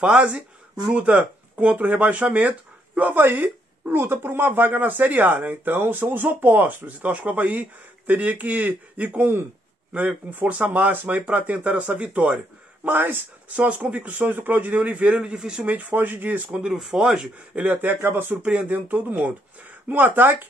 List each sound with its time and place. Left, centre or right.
0.9 s speech: right
3.1 s speech: right
7.0 s speech: right
10.6 s speech: right
12.8 s speech: right
13.6 s speech: right
15.1 s speech: centre
15.6 s speech: right
16.6 s speech: centre
17.6 s speech: right
18.3 s speech: centre
18.6 s speech: right